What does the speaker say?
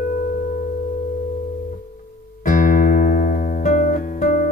(no speech)